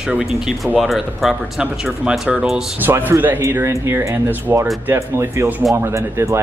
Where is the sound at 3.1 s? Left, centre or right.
Right.